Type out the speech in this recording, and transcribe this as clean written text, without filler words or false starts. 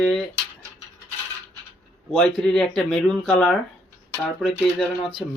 Y3-র একটা maroon colour, তারপরে পেয়ে যাবেন হচ্ছে।